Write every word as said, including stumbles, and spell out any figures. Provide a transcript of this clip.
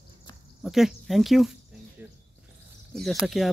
Okay, thank you. Thank you. जैसा कि आप।